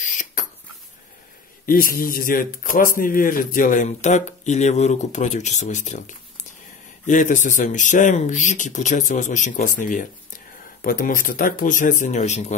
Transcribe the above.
И если хотите сделать классный веер, делаем так и левую руку против часовой стрелки. И это все совмещаем, и получается у вас очень классный веер. Потому что так получается не очень классно.